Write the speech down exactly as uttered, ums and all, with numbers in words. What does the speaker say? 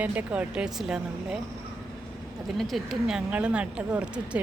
എന്റെ ക്വാർട്ടേഴ്സിലാണുള്ളത്. അതിന് ചുറ്റും ഞങ്ങൾ നട്ട കുറച്ച്.